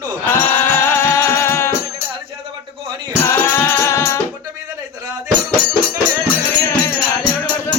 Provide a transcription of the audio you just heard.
చేత పట్టుకొని పుట్ట మీద దేవుడు.